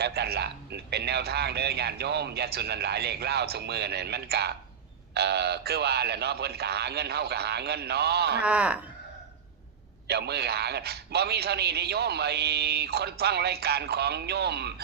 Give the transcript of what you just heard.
แล้วกันละเป็นแนวทางเด้อญาติโยมญาติสุนนั้นหลายเลขเล่าสุมือเนี่ยมันกะ คือว่าแหละเนาะเพิ่นก็หาเงินเฮาก็หาเงินเนาะ ค่ะ เจ้ามือก็หาเงินบ่มีเท่านี้เด้อโยมไอ้คนฟังรายการของโยม